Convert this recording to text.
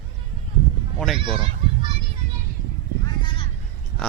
অনেক বড়।